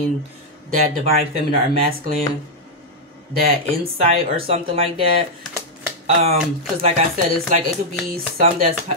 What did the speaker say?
That divine feminine or masculine, that insight or something like that. Because like I said, it's like it could be some that's